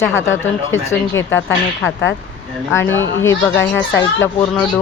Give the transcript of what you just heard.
हातातून खेचून घेतात आणि खातात. आणि हे बघा, ह्या साईडला पूर्ण.